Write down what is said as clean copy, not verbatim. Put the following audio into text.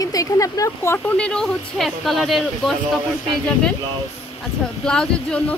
কিন্তু এখানে আপনারা কটনেরও হচ্ছে এক কালারের গস কাপড় পেয়ে যাবেন। আচ্ছা, ব্লাউজের জন্য,